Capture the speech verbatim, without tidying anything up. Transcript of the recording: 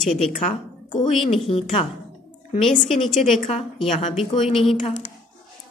देखा, कोई नहीं था। मेज़ के नीचे देखा, यहाँ भी कोई नहीं था।